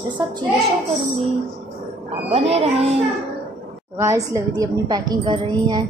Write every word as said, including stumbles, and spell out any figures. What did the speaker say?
तो सब चीज़ें शो करूँगी, आप बने रहें। तो गाइस लवी दी अपनी पैकिंग कर रही हैं।